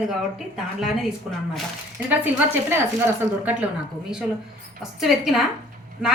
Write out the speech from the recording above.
కాబట్టి దానిలానే తీసుకున్నాను అనమాట. ఎందుకంటే సిల్వర్ చెప్పినా కదా, సిల్వర్ అసలు దొరకట్లేవు నాకు. మీషోలో ఫస్ట్ వెతికినా.